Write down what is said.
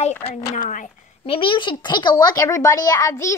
Or not. Maybe you should take a look, everybody, at these.